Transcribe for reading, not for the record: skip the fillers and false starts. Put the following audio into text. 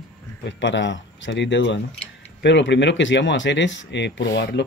Pues para salir de duda, ¿no? Pero lo primero que sí vamos a hacer es probar lo